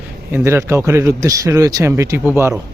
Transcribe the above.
ইন্দিরাট কাউখালীর উদ্দেশ্যে রয়েছে এমভি টিপু 12।